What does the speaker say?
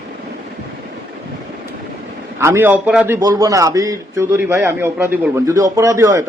আমি অপরাধী বলবো না আবির চৌধুরী ভাই, আমি অপরাধী বলবো না। যদি অপরাধী হয়।